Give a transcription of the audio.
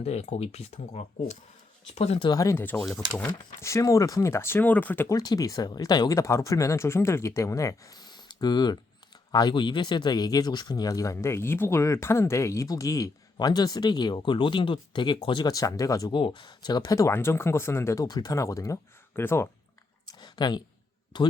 거기 비슷한 것 같고 10% 할인되죠. 원래 보통은. 실모를 풉니다. 실모를 풀 때 꿀팁이 있어요. 일단 여기다 바로 풀면은 좀 힘들기 때문에 이거 EBS에다 얘기해주고 싶은 이야기가 있는데, 이북을 파는데 이북이 완전 쓰레기예요. 그 로딩도 되게 거지같이 안 돼가지고 제가 패드 완전 큰 거 쓰는데도 불편하거든요. 그래서 그냥